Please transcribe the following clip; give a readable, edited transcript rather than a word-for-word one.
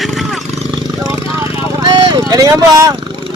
Galingan mo ah.